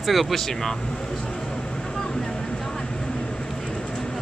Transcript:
这个不行吗？不行，他帮我们两个人交换。